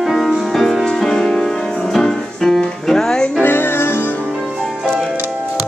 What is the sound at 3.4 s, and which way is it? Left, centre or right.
Music, left.